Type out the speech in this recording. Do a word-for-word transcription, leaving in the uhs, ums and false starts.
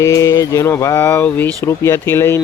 જેનો ભાવ વીસ રૂપિયાથી લઈને.